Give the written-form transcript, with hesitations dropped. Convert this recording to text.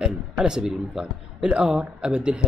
N. على سبيل المثال ال R ابدلها.